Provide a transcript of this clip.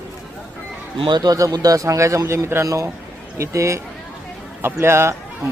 महत्त्वाचा मुद्दा सांगायचा म्हणजे मित्रांनो, इथे आपल्या.